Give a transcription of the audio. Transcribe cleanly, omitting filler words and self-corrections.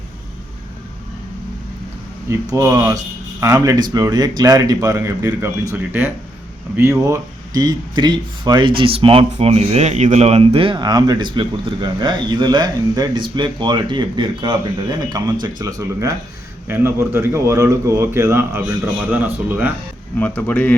இப்போது omelette டிஸ்பிளேவுடைய clarity பாருங்கள் எப்படி இருக்குது அப்படின்னு சொல்லிட்டு. Vivo T3 5G smart phone இது. இதில் வந்து ஆம்லெட் டிஸ்பிளே கொடுத்துருக்காங்க. இதில் இந்த டிஸ்பிளே குவாலிட்டி எப்படி இருக்கா அப்படின்றத எனக்கு கமெண்ட் செக்ஷனில் சொல்லுங்கள். என்னை பொறுத்த வரைக்கும் ஓரளவுக்கு ஓகே தான் அப்படின்ற மாதிரி தான் நான் சொல்லுவேன். மற்றபடி.